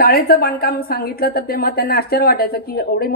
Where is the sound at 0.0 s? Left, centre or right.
Left.